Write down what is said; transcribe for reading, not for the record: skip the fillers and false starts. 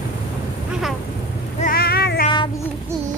Mana bisi.